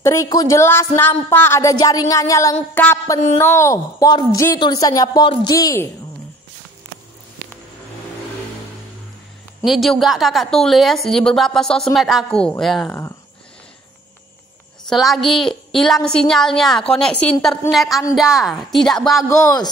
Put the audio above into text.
Trikun jelas nampak, ada jaringannya lengkap penuh. 4G tulisannya 4G. Ini juga kakak tulis di beberapa sosmed aku ya. Selagi hilang sinyalnya, koneksi internet Anda tidak bagus.